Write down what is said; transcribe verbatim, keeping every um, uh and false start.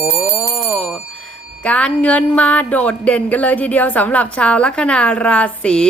การเงินมาโดดเด่นกันเลยทีเดียวสำหรับชาวลัคนาราศี